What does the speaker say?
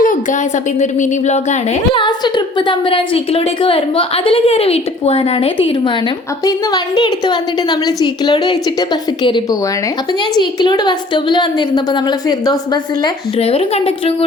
Hello guys, അപ്പൊ ഇന്നൊരു mini വ്ലോഗാണ്. Last trip തമ്പുരാൻ ചീക്കിലോടേക്ക് വരുമ്പോൾ അതിൽ കയറി വീട്ടിൽ പോകാനാണ് തീരുമാനം. അപ്പൊ ഇന്ന് വണ്ടി എടുത്ത് വന്നിട്ട് നമ്മൾ ചീക്കിലോട് വെച്ചിട്ട് ബസ് കയറി പോവാണ്. അപ്പൊ ഞാൻ ചീക്കിലോട് ബസ് സ്റ്റോപ്പിൽ വന്നിരുന്നപ്പോ നമ്മളെ ഫിർദോസ് ബസ്സിലെ ഡ്രൈവറും കണ്ടക്ടറും.